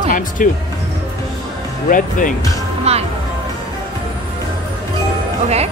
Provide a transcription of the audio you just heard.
Times 2. Red thing. Come on. Okay.